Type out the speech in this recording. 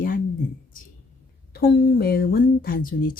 않는지. 통매음은 단순히